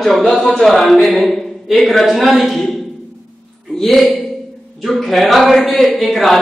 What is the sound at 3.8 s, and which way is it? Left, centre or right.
A man's voice, centre.